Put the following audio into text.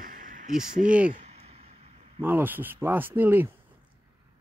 I snijeg malo su splasnili.